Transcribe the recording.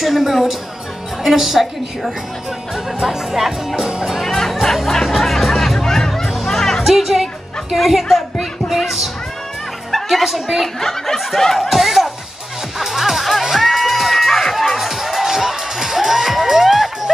In the mood in a second here. DJ, can you hit that beat, please? Give us a beat. Turn it up.